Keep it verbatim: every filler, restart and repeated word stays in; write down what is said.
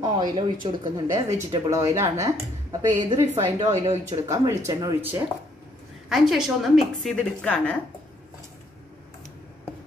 Oil ഒഴിച്ചു കൊടുക്കുന്നുണ്ട്. Vegetable ഓയിലാണ്. അപ്പോൾ ഏത് റിഫൈൻഡ് ഓയിൽ ഒഴിച്ചു കൊടുക്കാം, വെളിച്ചെണ്ണ ഒഴിച്ച്. അതിനുശേഷം ഒന്ന് മിക്സ് ചെയ്തെടുക്കുകയാണ്.